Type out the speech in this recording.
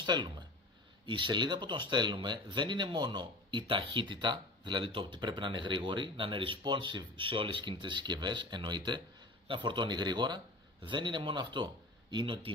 Στέλνουμε. Η σελίδα που τον στέλνουμε δεν είναι μόνο η ταχύτητα, δηλαδή το ότι πρέπει να είναι γρήγορη, να είναι responsive σε όλες τις κινητές συσκευές, εννοείται, να φορτώνει γρήγορα. Δεν είναι μόνο αυτό. Είναι ότι